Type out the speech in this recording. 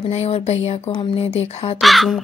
बनाई और भैया को हमने देखा तो जूम।